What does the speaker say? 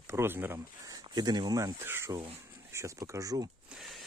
По розмірам. Єдиний момент, що зараз покажу.